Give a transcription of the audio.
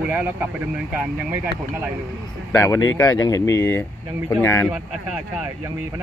แล้วกลับไปดำเนินการยังไม่ได้ผลอะไรเลย แต่วันนี้ก็ยังเห็นมี ยังมี คนงาน เจ้าหน้าที่วัดใช่ยังมีพนัก